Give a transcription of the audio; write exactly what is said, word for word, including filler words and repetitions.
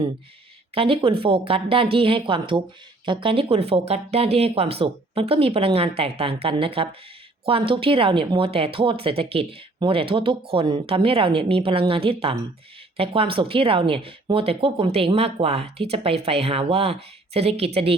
การที่คุณโฟกัสด้านที่ให้ความทุกข์กับการที่คุณโฟกัสด้านที่ให้ความสุข มันก็มีพลังงานแตกต่างกันนะครับ ความทุกข์ที่เราเนี่ยมัวแต่โทษเศรษฐกิจ มัวแต่โทษทุกคนทำให้เราเนี่ยมีพลังงานที่ต่ำแต่ความสุขที่เราเนี่ยมัวแต่ควบคุมตัวเองมากกว่า ที่จะไปใฝ่หาว่าเศรษฐกิจจะดี